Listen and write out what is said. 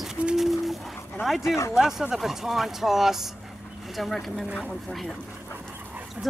And I do less of the baton toss. I don't recommend that one for him.